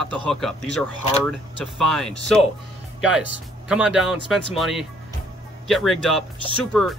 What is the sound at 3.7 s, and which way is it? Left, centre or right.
Speech, centre.